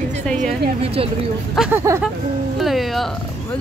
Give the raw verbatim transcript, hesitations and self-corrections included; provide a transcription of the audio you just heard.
सही है। भी चल रही हो। लगेगा।